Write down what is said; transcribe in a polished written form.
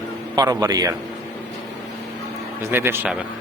Паробар'єр. З недешевих.